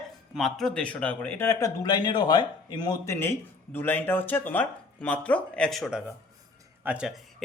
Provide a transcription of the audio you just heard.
মাত্র 150 টাকা করে। এটার একটা দু লাইনেরও হয়, এই মুহূর্তে নেই। দু লাইনটা হচ্ছে তোমার মাত্র 100 টাকা। আচ্ছা।